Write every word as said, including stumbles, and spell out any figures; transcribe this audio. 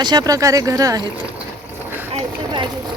अशा प्रकारे घरं आहेत.